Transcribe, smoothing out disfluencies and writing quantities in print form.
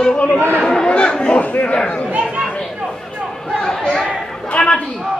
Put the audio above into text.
Mati.